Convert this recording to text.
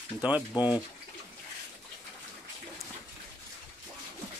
Então é bom.